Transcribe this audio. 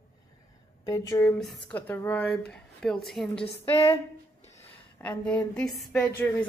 Bedrooms, it's got the robe built in just there. And then this bedroom is